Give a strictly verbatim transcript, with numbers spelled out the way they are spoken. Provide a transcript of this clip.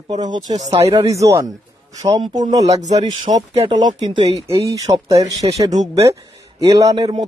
পরে হচ্ছে সাইরা রিজওয়ান, সম্পূর্ণ লাক্সারি সব ক্যাটালগ কিন্তু এই এই সপ্তাহের শেষে ঢুকবে। এলানের মধ্যে।